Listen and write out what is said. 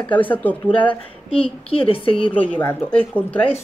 Cabeza torturada y quiere seguirlo llevando. Es contra eso.